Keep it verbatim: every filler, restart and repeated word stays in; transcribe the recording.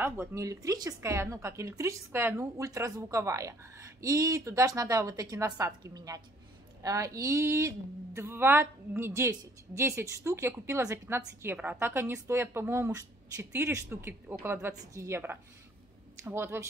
Вот, не электрическая, ну как электрическая, ну ультразвуковая. И туда же надо вот эти насадки менять. И два, не, десять, десять штук я купила за пятнадцать евро. А так они стоят, по-моему, четыре штуки около двадцати евро. Вот, в общем.